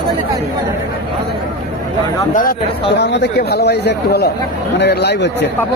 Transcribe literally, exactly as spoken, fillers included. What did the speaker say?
দাদা, তোমার মধ্যে কে ভালো বাজিয়েছে একটু বলো, মানে লাইভ হচ্ছে।